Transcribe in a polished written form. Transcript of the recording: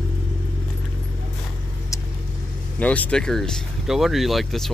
No stickers. No wonder you like this one.